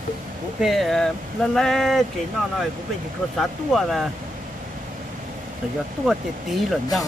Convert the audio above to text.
Kuv pheej lab lab tsev noj no kuv pheej tsis tshua xav tuaj mas, txawm yog tuaj ces tiv lawm ntag.